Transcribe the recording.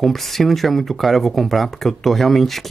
Compro, se não tiver muito caro, eu vou comprar, porque eu tô realmente